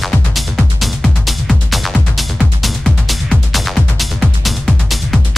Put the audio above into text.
(no speech)